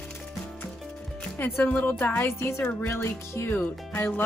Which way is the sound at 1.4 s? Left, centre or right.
Left.